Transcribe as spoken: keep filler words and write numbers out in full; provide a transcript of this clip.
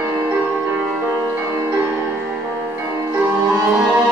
(no speech)